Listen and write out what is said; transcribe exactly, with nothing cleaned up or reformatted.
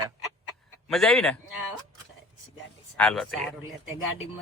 મજા આવી ને? હા, ગાડી. હાલો. સારું લે તે ગાડીમાં.